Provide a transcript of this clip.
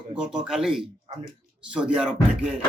গতকালই সৌদি আরব থেকে।